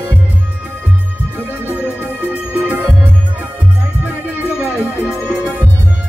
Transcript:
બધા મિત્રો સાઈડ પર હેડી લેજો ભાઈ.